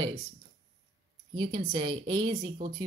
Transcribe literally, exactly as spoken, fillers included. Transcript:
Ways. You can say A is equal to